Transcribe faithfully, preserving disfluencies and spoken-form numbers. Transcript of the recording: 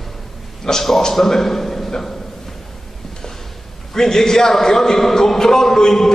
Nascosta nell'attività. Quindi è chiaro che ogni controllo in